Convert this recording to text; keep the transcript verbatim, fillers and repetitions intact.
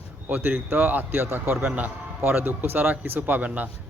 অতিরিক্ত আত্মীয়তা করবেন না, পরে দুঃখ ছাড়া কিছু পাবেন না।